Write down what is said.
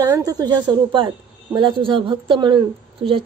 शांत तुझ्या स्वरूपात मला तुझा भक्त म्हणून तुझ्या.